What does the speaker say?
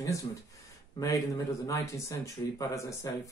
Instrument made in the middle of the 19th century, but as I say,